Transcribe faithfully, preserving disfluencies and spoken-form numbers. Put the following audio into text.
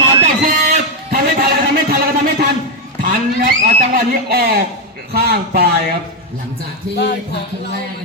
แต่เฟิร์สทำไม่ทันแล้วก็ทำไม่ทันแล้วก็ทำไม่ทัน ทันครับเอาจังหวะนี้ออกข้างไปครับ หลังจากที่พักครึ่งแรก